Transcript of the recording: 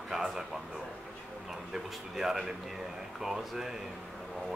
Casa quando non devo studiare le mie cose o.